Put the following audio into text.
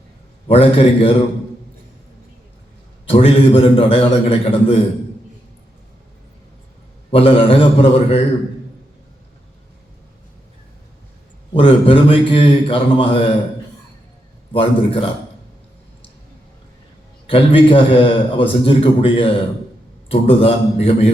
வழக்கறிஞர், தொழிலதிபர் என்ற அடையாளங்களை கடந்து வள்ளல் அழகப்பர் அவர்கள் ஒரு பெருமைக்கு காரணமாக வாழ்ந்திருக்கிறார். கல்விக்காக அவர் செஞ்சிருக்கக்கூடிய தொண்டுதான் மிக மிக.